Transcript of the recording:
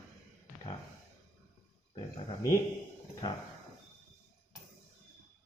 นะครับ เติมไปแบบนี้นะครับ